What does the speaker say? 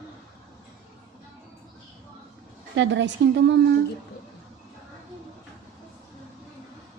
Ta dry skin to, mama. Sige po.